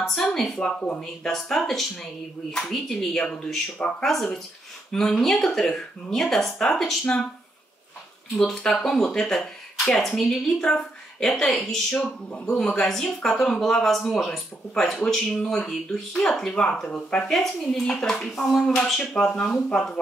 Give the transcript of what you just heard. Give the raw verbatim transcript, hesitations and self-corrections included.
Полноценные флаконы, их достаточно, и вы их видели, я буду еще показывать. Но некоторых мне достаточно вот в таком вот, это пять миллилитров. Это еще был магазин, в котором была возможность покупать очень многие духи от Леванты вот по пять миллилитров и, по-моему, вообще по одному, по два.